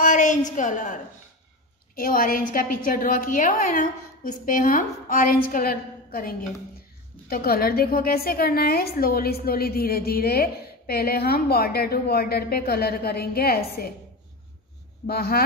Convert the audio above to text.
Orange colour. ये orange का picture draw किया हुआ है ना, उस पे हम ऑरेंज कलर करेंगे। तो कलर देखो कैसे करना है, स्लोली स्लोली धीरे धीरे। पहले हम border to border पे कलर करेंगे ऐसे बाहर।